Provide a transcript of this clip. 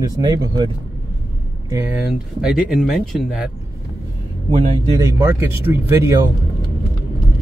This neighborhood, and I didn't mention that when I did a Market Street video.